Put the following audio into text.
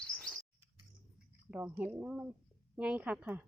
ดอกเห็ดยังมันใหญ่คักค่ะ